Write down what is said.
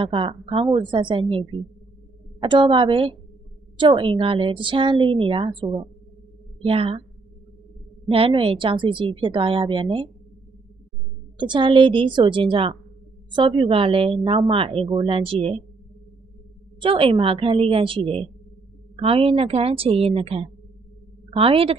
ကခေါင်းကိုဆက်ဆက်ညှိပြီး အတော်ပါပဲ၊ ကျုပ်အိမ်ကလည်းတချမ်းလေးနေတာဆိုတော့ဗျာ။ နန်းွယ်ကြောင်စီကြီးဖြစ်သွားရပြန်တယ်။တချမ်းလေးသည်ဆိုခြင်းကြောင့် စောဖြူကလည်းနောက်မှအိမ်ကိုလှမ်းကြည့်တယ်။ကျုပ်အိမ်မှာအခန်းလေးခန်းရှိတယ်။ခေါင်းရင်းနှခမ်း ခြေရင်းနှခမ်း။ ခေါင်းရင်းတ